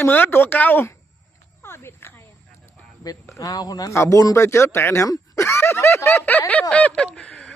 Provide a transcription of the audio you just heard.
มือตัวเก่า พ่อเบ็ดใครอะ เบ็ดอาวคนนั้น เอาบุญไปเจอแตนแหม ต่อแตนเนอะ